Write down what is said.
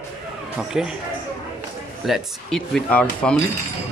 Okay. Let's eat with our family.